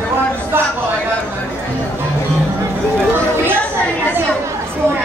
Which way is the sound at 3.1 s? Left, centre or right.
Right.